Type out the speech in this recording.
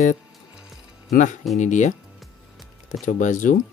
Nah, ini dia. Kita coba zoom.